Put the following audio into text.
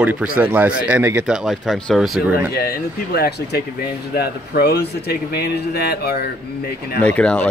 40% less, and they get that lifetime service agreement. Yeah, and the people that actually take advantage of that, the pros that take advantage of that are making out. Making out.